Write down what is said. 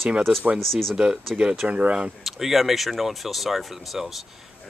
Team at this point in the season to get it turned around? Well, you got to make sure no one feels sorry for themselves.